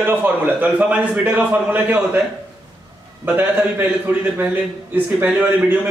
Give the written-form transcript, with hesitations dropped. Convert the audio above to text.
का फॉर्मूला, तो alpha minus beta का फॉर्मूला क्या होता है बताया था अभी पहले, थोड़ी देर पहले, इसके पहले वाले वीडियो में।